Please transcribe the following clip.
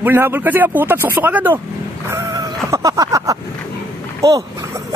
Habol-habol kasi, ah, puta, suksok agad oh. Oh.